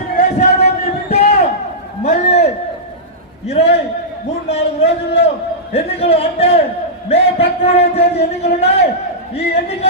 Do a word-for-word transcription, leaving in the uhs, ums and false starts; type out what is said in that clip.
వేశాడు మీ బిడ్డ. మళ్ళీ ఇరవై మూడు నాలుగు రోజుల్లో ఎన్నికలు, అంటే మే పదమూడవ తేదీ ఎన్నికలు ఉన్నాయి. ఈ ఎన్నికలు.